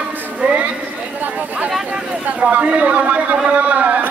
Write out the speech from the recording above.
काफी रोमांचक होने वाला है।